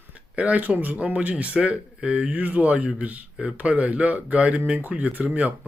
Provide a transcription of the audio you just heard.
Eray Tomris'in amacı ise 100 dolar gibi bir parayla gayrimenkul yatırımı yapmak.